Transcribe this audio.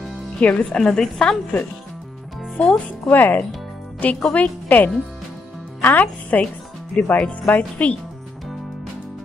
Here is another example. 4 squared, take away 10, add 6, divides by 3.